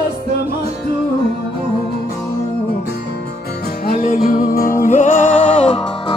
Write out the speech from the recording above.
Testamentu. Aleluia.